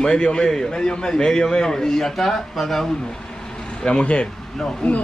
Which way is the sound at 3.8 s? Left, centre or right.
Left.